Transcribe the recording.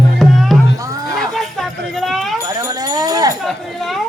சாப்பிடுறீங்களா? கடவுளே. சாப்பிடுறீங்களா?